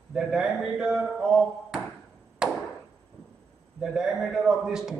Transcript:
The diameter of this tube.